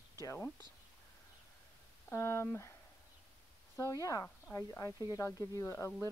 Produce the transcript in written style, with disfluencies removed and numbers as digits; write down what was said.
don't. So yeah, I figured I'll give you a little.